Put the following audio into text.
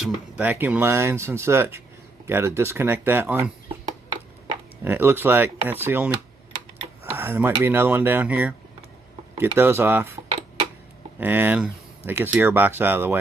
Some vacuum lines and such. Got to disconnect that one. And it looks like that's the only, there might be another one down here. Get those off. And that gets the air box out of the way.